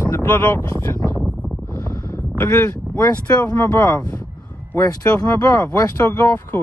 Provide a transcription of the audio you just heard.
The blood oxygen. Look at this, Westhill from above. Westhill from above. Westhill Golf Course.